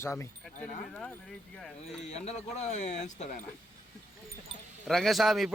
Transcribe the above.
స్వామి. ఈ ఎండలకు కూడా ఎంచుతాడు ఆయన. రంగస్వామి.